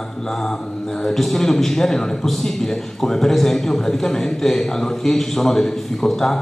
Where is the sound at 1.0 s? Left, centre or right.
Centre.